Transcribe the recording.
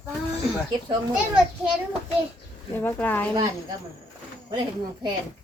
เก็บสองมือ ได้รถเข็นหมดเลย เดี๋ยวบักลายนะ บ้านนี่ก็มันบ่ได้เห็นเมืองแพน